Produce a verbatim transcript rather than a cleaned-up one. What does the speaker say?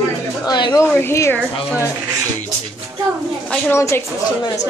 Like over here, but I can only take fifteen minutes.